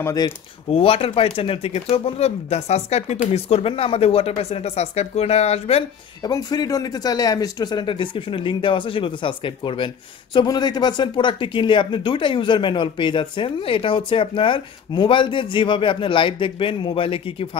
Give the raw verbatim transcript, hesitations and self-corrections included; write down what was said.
আমাদের ওয়াটার পাই চ্যানেল থেকে। তো বন্ধুরা, সাবস্ক্রাইব কিন্তু মিস করবেন না, আমাদের ওয়াটার পাই চ্যানেলটা সাবস্ক্রাইব করে আসবেন এবং ফ্রি ড্রোন নিতে চাইলে আমি স্টোর চ্যানেলটা ডিসক্রিপশনে লিঙ্ক দেওয়া আছে, সেগুলোতে সাবস্ক্রাইব করবেন। সো বন্ধু, দেখতে পাচ্ছেন প্রোডাক্টটি কিনলে আপনি দুইটা ইউজার ম্যানুয়াল পেয়ে যাচ্ছেন। এটা হচ্ছে আপনার মোবাইল দিয়ে যেভাবে আপনি লাইভ দেখবেন, মোবাইলে কী কী।